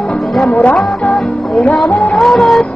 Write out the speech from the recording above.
Enamorada, enamorada.